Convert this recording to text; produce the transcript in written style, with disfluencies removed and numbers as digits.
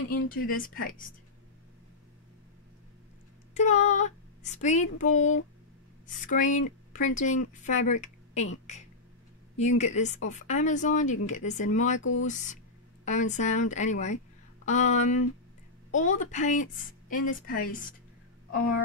Into this paste. Ta-da! Speedball Screen Printing Fabric Ink. You can get this off Amazon, you can get this in Michael's, Owen Sound, anyway. All the paints in this paste are